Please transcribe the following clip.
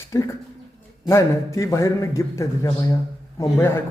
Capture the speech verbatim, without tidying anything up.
ठीक नाही नाही, ती बाहेर मी गिफ्ट दिल्या भैया मुंबई हायकोर्ट.